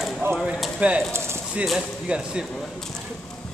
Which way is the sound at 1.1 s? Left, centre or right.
Right.